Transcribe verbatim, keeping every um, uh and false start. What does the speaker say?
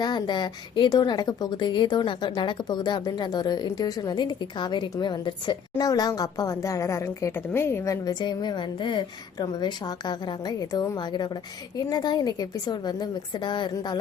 அந்த ஏதோ நடக்க போகுது, ஏதோ நக நடக்க போகுது அப்படின்ற அந்த ஒரு இன்ட்யூஷன் வந்து இன்னைக்கு காவேரிக்குமே வந்துருச்சு. கனவுல அவங்க அப்பா வந்து அழறாருன்னு கேட்டதுமே ஈவன் விஜயுமே வந்து ரொம்பவே ஷாக் ஆகுறாங்க. எதுவும் ஆகிடக்கூடாது. என்னதான் இன்னைக்கு எபிசோட் வந்து மிக்சடாக இருந்தாலும்.